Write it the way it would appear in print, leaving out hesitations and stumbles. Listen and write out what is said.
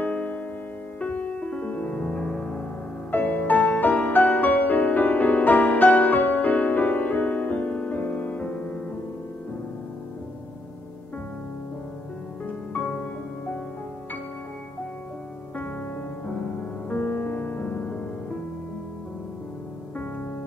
(no speech)